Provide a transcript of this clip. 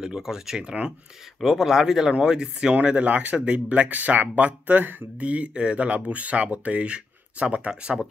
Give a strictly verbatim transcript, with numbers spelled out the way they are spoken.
Le due cose c'entrano. Volevo parlarvi della nuova edizione deluxe dei Black Sabbath di, eh, dall'album Sabotage. Sabota, Sabotage.